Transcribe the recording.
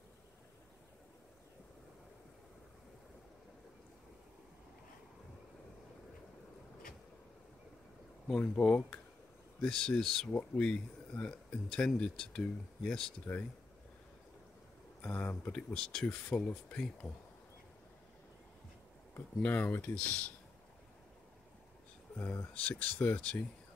Morning, Borg. This is what we intended to do yesterday, but it was too full of people. But now it is 6:30.